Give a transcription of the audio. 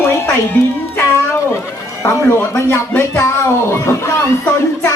วยใต้ดินเจ้า ตำรวจมายับเลยเจ้า น้องสนใ